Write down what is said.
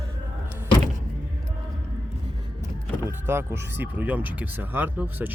Тут також всі прийомчики, все гарно, все.